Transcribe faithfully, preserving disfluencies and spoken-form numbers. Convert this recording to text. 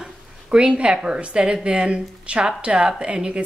Green peppers that have been chopped up, and you can